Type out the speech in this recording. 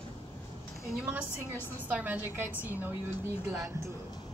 Yun yung mga singers ng Star Magic, kahit sino, you would be glad to.